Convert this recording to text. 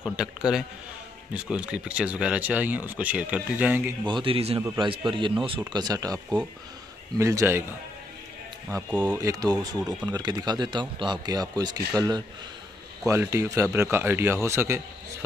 Contact करें, जिसको इसकी पिक्चर्स वगैरह चाहिए उसको शेयर कर दी जाएंगी। बहुत ही रीज़नेबल प्राइस पर ये 9 सूट का सेट आपको मिल जाएगा। मैं आपको एक दो सूट ओपन करके दिखा देता हूँ तो आपको इसकी colour, quality, fabric का आइडिया हो सके।